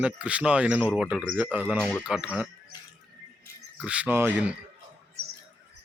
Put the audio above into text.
கிருஷ்ணா இன்னுன்னு ஒரு ஹோட்டல் இருக்குது, அதுதான் நான் உங்களுக்கு காட்டுறேன். கிருஷ்ணா இன்.